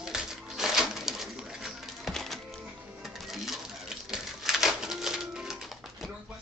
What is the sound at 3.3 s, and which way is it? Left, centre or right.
Cash register, centre.